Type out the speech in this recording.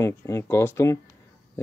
Un custom.